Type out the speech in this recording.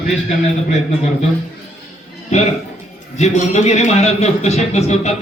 Fresh करण्याचा प्रयत्न करतो. तर जे भोंदूगिरी महाराज लोक कसे फसवतात.